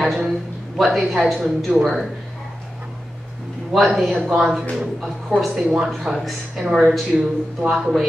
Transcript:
Imagine what they've had to endure, what they have gone through. Of course they want drugs in order to block away.